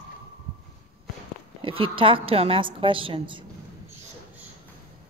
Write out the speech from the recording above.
If you talk to them, ask questions.